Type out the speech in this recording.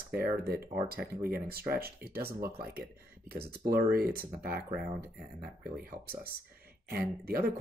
There that are technically getting stretched, it doesn't look like it because it's blurry, it's in the background, and that really helps us. And the other